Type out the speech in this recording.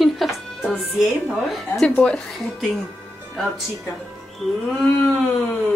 To zjem, To boil. Putting chicken.